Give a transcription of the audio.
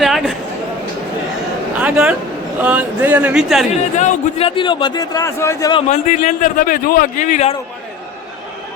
આગળ આગળ જઈ અને વિચારીએ. જાઓ, ગુજરાતીનો બધે ત્રાસ હોય છે. હવે મંદિરની અંદર તમે જુઓ કેવી રાડો પાડે છે.